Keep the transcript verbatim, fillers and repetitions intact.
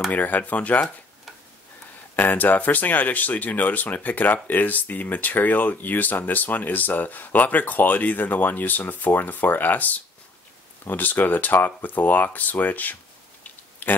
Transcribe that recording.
Millimeter headphone jack. And uh, first thing I actually do notice when I pick it up is the material used on this one is uh, a lot better quality than the one used on the four and the four S. We'll just go to the top with the lock switch. And